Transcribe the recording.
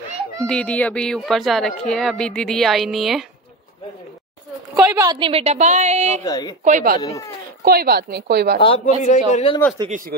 दीदी अभी ऊपर जा रखी है, अभी दीदी आई नहीं है। कोई बात नहीं बेटा, बाय। कोई बात नहीं, कोई बात नहीं, कोई बात नहीं। आपको भी नहीं करी ना नमस्ते किसी को।